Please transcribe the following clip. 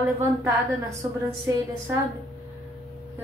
Levantada na sobrancelha, sabe?